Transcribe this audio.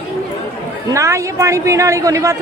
ना, ये पानी पीने वाली को नहीं बात।